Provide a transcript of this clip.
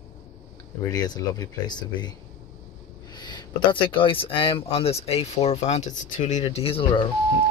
It really is a lovely place to be. But that's it, guys. On this A4 Avant, it's a 2-litre diesel or